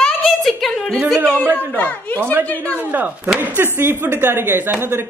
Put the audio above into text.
Chicken. ഇതിനുള്ളിൽ omelette ഉണ്ടോ? Omelette ഇതിനുള്ളിലുണ്ടോ? Rich sea food curry guys. അങ്ങനത്തെ ഒരു.